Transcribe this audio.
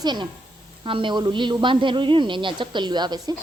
છે ને સામે ઓલું લીલું બાંધેલું રહ્યું ને, ત્યાં ચકલિયું આવે છે.